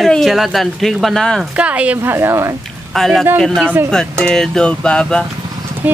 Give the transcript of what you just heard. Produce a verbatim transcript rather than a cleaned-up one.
चला दान ठीक बना। का ये भगवान, अल्लाह के नाम पर दे दो बाबा।